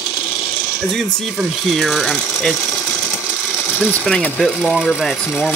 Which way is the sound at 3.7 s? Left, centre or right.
Left.